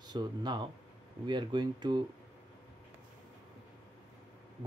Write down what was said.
So now we are going to